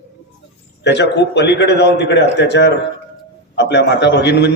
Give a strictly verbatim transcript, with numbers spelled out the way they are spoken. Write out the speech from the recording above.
त्याच्या खूप पलीकडे जाऊन तिकडे अत्याचार आपल्या माता भगिनींवर.